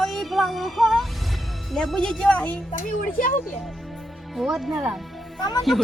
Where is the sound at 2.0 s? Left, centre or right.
Centre.